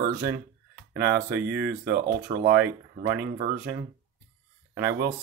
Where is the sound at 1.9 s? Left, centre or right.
Right.